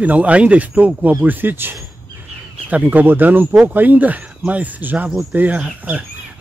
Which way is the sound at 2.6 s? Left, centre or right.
Right.